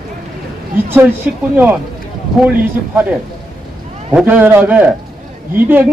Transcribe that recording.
2019년 9월 28일 고교연합의 200.